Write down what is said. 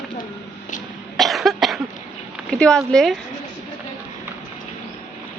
किती वाजले?